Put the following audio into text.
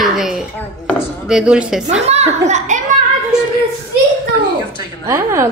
De dulces. Mamá, la Emma. Ah.